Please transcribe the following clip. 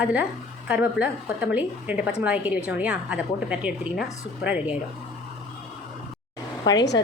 அதில் கருவேப்பிலை, கொத்தமல்லி, 2 பச்சை மிளகாய் கீறி வச்சோம் இல்லையா, அதை போட்டு பெரட்டி எடுத்துட்டிங்கன்னா சூப்பராக ரெடி ஆகிடும். பழைய.